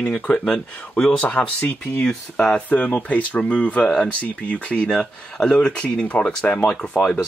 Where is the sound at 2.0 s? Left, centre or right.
Left.